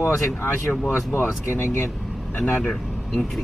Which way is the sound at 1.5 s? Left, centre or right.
Left.